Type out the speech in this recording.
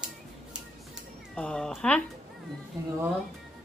Oh, ha? Oo.